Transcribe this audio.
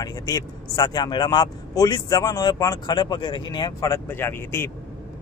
હતી. સાથે આ મેળામાં પોલીસ જવાનોએ પણ ખડે પગે રહીને ફરજ બજાવી હતી.